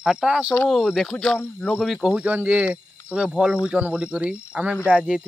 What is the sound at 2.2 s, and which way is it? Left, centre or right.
Speech, right.